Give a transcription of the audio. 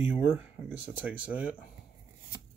I guess that's how you say it.